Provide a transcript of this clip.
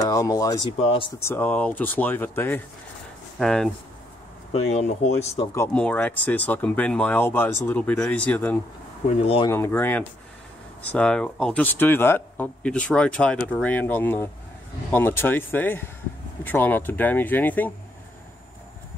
I'm a lazy bastard, so I'll just leave it there. And being on the hoist, I've got more access. I can bend my elbows a little bit easier than when you're lying on the ground. So I'll just do that. You just rotate it around on the teeth there. Try not to damage anything.